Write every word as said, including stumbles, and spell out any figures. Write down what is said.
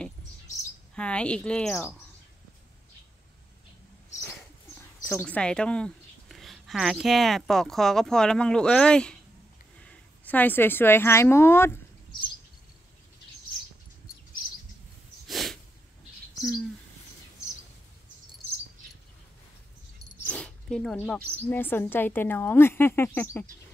หายอีกแล้ว สงสัยต้องหาแค่ปอกคอก็พอแล้วมั้งลูกเอ้ย ใส่สวยๆหายหมด พี่หนนบอกแม่สนใจแต่น้อง